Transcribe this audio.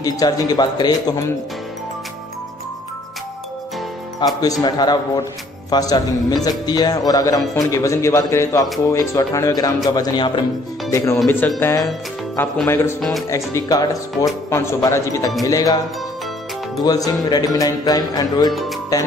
की चार्जिंग की बात करें तो हम आपको इसमें 18 watt fast charging मिल सकती है। और अगर हम फ़ोन के वजन की बात करें तो आपको 198 ग्राम का वजन यहाँ पर देखने को मिल सकता है। आपको microphone, SD card support 512 GB तक मिलेगा। Dual SIM, Redmi 9 Prime, Android 10।